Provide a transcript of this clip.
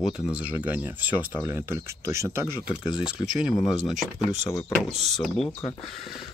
И на зажигание. Все оставляем только точно так же, только за исключением у нас, значит, плюсовой провод с блока.